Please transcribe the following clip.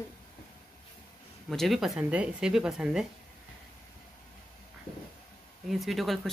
मुझे भी पसंद है, इसे भी पसंद है, लेकिन स्वीटू कल खुश।